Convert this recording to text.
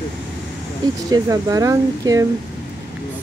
Idźcie za barankiem.